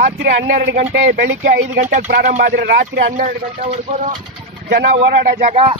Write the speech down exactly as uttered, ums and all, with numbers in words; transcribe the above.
ರಾತ್ರಿ ಹನ್ನೆರಡು ಗಂಟೆ, ಬೆಳಿಗ್ಗೆ ಐದು ಗಂಟೆಗೆ ಪ್ರಾರಂಭ ಆದ್ರೆ ರಾತ್ರಿ ಹನ್ನೆರಡು ಗಂಟೆವರೆಗೂ ಜನ ಓಡಾಡೋ ಜಾಗ.